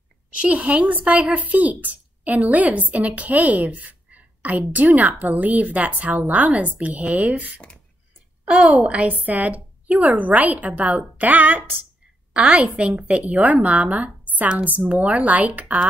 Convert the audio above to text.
She hangs by her feet and lives in a cave. I do not believe that's how llamas behave. Oh, I said, you are right about that. I think that your mama sounds more like a.